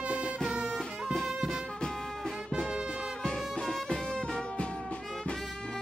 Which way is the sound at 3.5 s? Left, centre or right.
Centre.